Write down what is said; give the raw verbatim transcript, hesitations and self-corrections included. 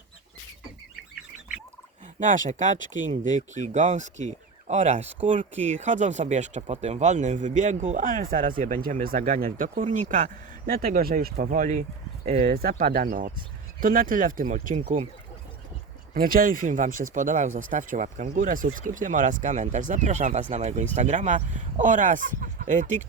Nasze kaczki, indyki, gąski oraz kurki chodzą sobie jeszcze po tym wolnym wybiegu, ale zaraz je będziemy zaganiać do kurnika, dlatego że już powoli yy, zapada noc. To na tyle w tym odcinku. Jeżeli film Wam się spodobał, zostawcie łapkę w górę, subskrypcję oraz komentarz. Zapraszam Was na mojego Instagrama oraz y, TikToka.